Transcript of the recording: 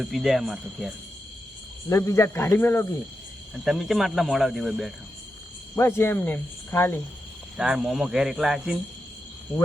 પી દે અમાર તો ઘેર. લે બીજા કાઢી મેલો કી. અને તમે કેમ આટલા મોડા દિવસ બેઠા? બસ એમ ને એમ ખાલી. તાર મોમો ઘેર એકલા હશે ને?